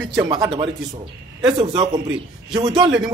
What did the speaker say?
Cɛ maa ka dabali t'i sɔrɔ. Est-ce que vous avez compris? Je vous donne le numéro.